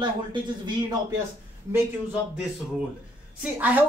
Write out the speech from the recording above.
Voltage is V in of S. Make use of this rule. See, I have